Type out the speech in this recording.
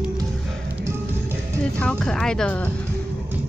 这是超可爱的。